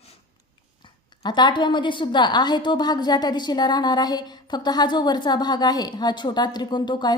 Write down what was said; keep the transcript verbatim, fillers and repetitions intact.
आता आठव्यामध्ये सुद्धा आहे तो भाग ज्या त्या दिशेला राहणार आहे, फक्त हा जो वरचा भाग आहे, हा छोटा त्रिकोण, तो काय?